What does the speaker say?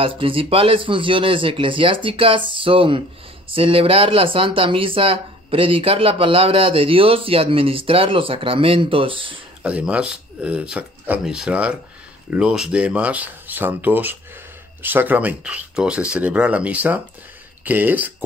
Las principales funciones eclesiásticas son celebrar la Santa Misa, predicar la palabra de Dios y administrar los sacramentos. Además, administrar los demás santos sacramentos. Entonces, celebrar la misa, que es